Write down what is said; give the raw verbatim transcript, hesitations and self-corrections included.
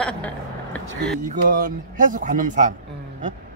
지금 이건 해수 관음상. 음. 어?